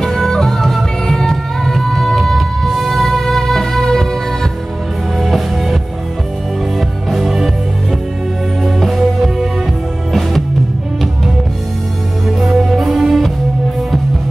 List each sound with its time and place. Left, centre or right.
0.0 s music: centre
5.2 s music: centre
7.1 s music: centre
8.6 s music: centre
12.3 s music: centre